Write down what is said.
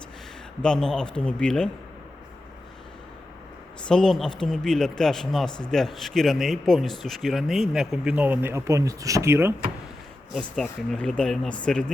Даного автомобіля. Салон автомобіля теж у нас йде шкіряний, повністю шкіряний, не комбінований, а повністю шкіра. Ось так він виглядає у нас всередині.